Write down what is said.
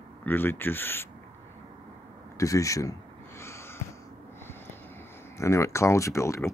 religious division. Anyway, clouds are building up.